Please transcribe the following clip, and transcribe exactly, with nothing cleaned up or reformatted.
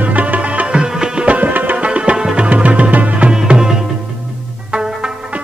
(no speech)